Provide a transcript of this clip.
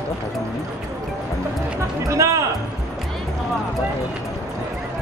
희진아!